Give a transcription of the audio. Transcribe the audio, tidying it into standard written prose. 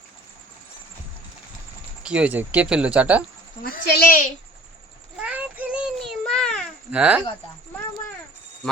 কি হয়েছে? কে ফেললো চাটা? তোমার ছেলে। মা ফেলেনি, মা। হ্যাঁ। কথা। মামা।